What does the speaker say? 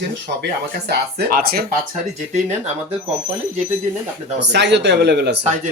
সবই আমার কাছে আছে। আছে। আপনি পাঁচ শাড়ি যেটাই নেন, আমাদের কোম্পানি যেটা দিয়ে নেন আপনি দেওয়া যাবে। সাইজও তো অ্যাভেলেবেল আছে। সাইজ।